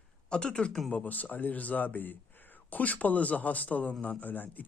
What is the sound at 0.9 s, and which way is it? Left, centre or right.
A man's voice, left.